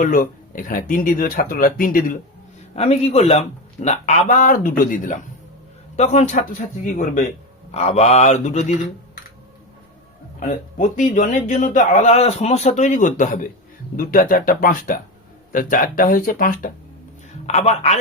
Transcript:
করলো, এখানে তিনটে দিল, ছাত্ররা তিনটে দিল। আমি কি করলাম না, আবার দুটো দিয়ে দিলাম। তখন ছাত্রছাত্রী কি করবে? আবার দুটো দিয়ে দিল। মানে প্রতিজনের জন্য তো আলাদা আলাদা সমস্যা তৈরি করতে হবে। দুটা, চারটা, পাঁচটা, তা চারটা হয়েছে, পাঁচটা। আবার।